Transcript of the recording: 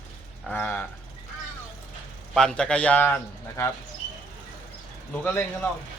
ปั่นจักรยานนะครับ หนูก็เล่นข้างนอก